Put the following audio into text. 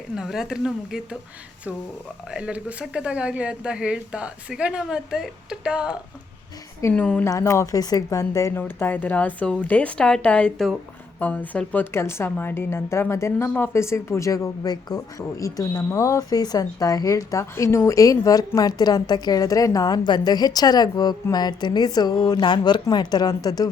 ನವರಾತ್ರಿನೂ ಮುಗೀತು. ಸೊ ಎಲ್ಲರಿಗೂ ಸಖತ್ತಾಗಲಿ ಅಂತ ಹೇಳ್ತಾ ಸಿಗೋಣ ಮತ್ತೆ. ಟಾಟಾ. ಇನ್ನು ನಾನು ಆಫೀಸಿಗೆ ಬಂದೆ, ನೋಡ್ತಾ ಇದ್ದೀರಾ. So day start ಆಯಿತು. ಸ್ವಲ್ಪ ಹೊತ್ತು ಕೆಲಸ ಮಾಡಿ ನಂತರ ಮಧ್ಯಾಹ್ನ ನಮ್ಮ ಆಫೀಸಿಗೆ ಪೂಜೆಗೆ ಹೋಗಬೇಕು. ಇದು ನಮ್ಮ ಆಫೀಸ್ ಅಂತ ಹೇಳ್ತಾ, ಇನ್ನು ಏನು ವರ್ಕ್ ಮಾಡ್ತೀರಾ ಅಂತ ಕೇಳಿದ್ರೆ, ನಾನು ಬಂದು HR ಆಗಿ ವರ್ಕ್ ಮಾಡ್ತೀನಿ. ಸೊ ನಾನು ವರ್ಕ್ ಮಾಡ್ತಿರೋ ಅಂಥದ್ದು.